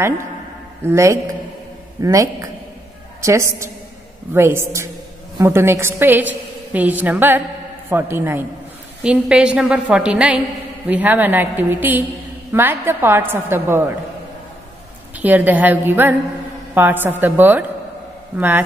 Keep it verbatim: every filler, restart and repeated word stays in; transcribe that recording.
Hand, leg, neck, chest, waist. Move to next page, page number forty-nine. In page number forty-nine, we have an activity, match the parts of the bird. Here they have given parts of the bird, match.